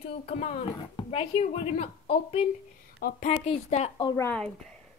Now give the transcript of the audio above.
Come on. Right here, we're gonna open a package that arrived.